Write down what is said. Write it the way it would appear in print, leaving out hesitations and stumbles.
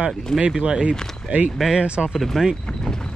Maybe like eight bass off of the bank.